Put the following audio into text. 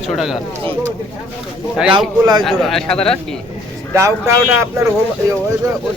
100 টাকা। ডাউকগুলা জোড়া। আর সাদাটা কি? ডাউটা আপনার হোম।